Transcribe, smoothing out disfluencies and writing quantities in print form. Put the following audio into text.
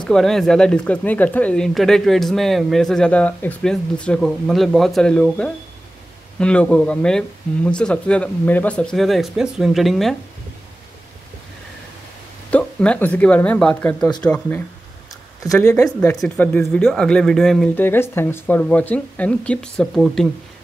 उसके बारे में ज़्यादा डिस्कस नहीं करता। इंट्राडे ट्रेड्स में मेरे से ज़्यादा एक्सपीरियंस दूसरे को, मतलब बहुत सारे लोगों का, उन लोगों को होगा। मेरे पास सबसे ज़्यादा experience swing trading में है, तो मैं उसी के बारे में बात करता हूँ स्टॉक में। तो चलिए guys, that's it for this video. अगले वीडियो में मिलते हैं guys. Thanks for watching and keep supporting.